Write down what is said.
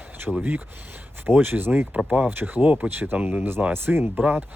Чоловік в Польщі зник, пропав, чи хлопець, чи там, не знаю, син, брат.